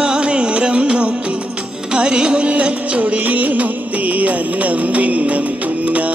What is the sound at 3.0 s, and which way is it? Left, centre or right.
Music, right.